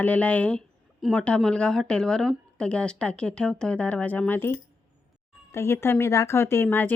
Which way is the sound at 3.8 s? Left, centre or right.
Left.